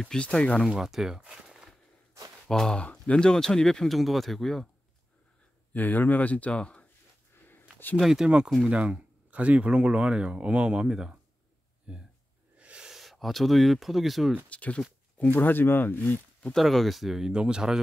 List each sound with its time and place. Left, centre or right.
0.0 s speech: centre
0.7 s speech: centre
2.4 s speech: centre
5.7 s speech: left
8.0 s speech: centre
8.6 s speech: centre
14.5 s speech: centre
16.5 s speech: centre